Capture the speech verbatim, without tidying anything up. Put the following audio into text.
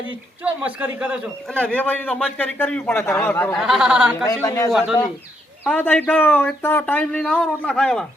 ચો મસ્કરી કરો છો? એટલે વેવાઈની તો મસ્કરી કરવી પડે તારે, વાત કરો. હા, કશું વાંધો નહીં. હા, તો એક દાડો એક દાડો ટાઈમ લઈને આવો રોટલા ખાવા.